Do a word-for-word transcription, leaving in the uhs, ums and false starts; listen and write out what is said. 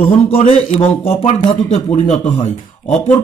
গ্রহণ করে এবং কপার ধাতুতে পরিণত হয়। অপর।